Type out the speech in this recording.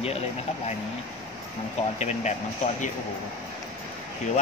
เยอะเลยนะครับลายนี้ มังกรจะเป็นแบบมังกรที่โอ้โห ถือว่า